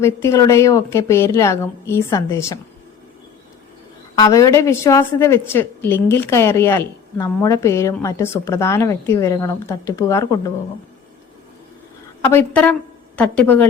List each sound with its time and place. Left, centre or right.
0.0 s a woman's voice: centre
4.1 s a woman's voice: centre
12.2 s a woman's voice: centre